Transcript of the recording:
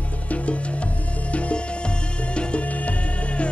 (no speech)